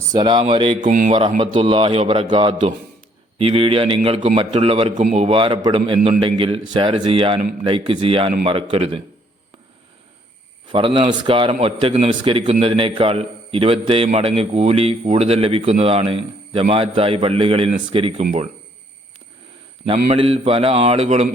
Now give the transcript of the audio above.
അസ്സലാമു അലൈക്കും വറഹ്മത്തുള്ളാഹി വബറകാതുഹു. ഈ വീഡിയോ നിങ്ങൾക്കും മറ്റുള്ളവർക്കും ഉപകാരപ്പെടും എന്നുണ്ടെങ്കിൽ ഷെയർ ചെയ്യാനും ലൈക്ക് ചെയ്യാനും മറക്കരുത്. ഫർദ് നമസ്കാരം ഒറ്റയ്ക്ക് നമസ്കരിക്കുന്നതിനേക്കാൾ 27 മടങ്ങ് കൂലി കൂടുതൽ ലഭിക്കുന്നതാണ് ജമാഅത്തായി പള്ളികളിൽ നിസ്കരിക്കുമ്പോൾ. നമ്മളിൽ പല ആളുകളും